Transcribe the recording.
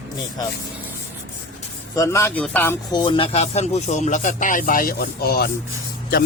นี่ครับ ส่วนมากอยู่ตามโคนนะครับ ท่านผู้ชมแล้วก็ใต้ใบอ่อนๆจะ